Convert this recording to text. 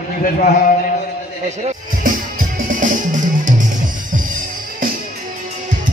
स्वाहा।